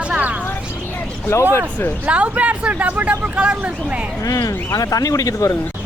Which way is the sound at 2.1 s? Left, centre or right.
Right.